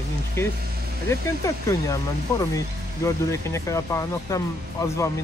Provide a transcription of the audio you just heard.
Nincs kész. Egyébként tök könnyen ment, baromi gördülékenyek a japánok, nem az van, mint